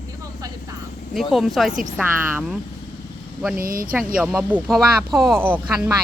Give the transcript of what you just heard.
นิคมซอย13 นิคมซอย13วันนี้ช่างเอี่ยวมาบุกเพราะว่าพ่อออกคันใหม่